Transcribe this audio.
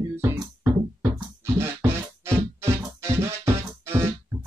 Music.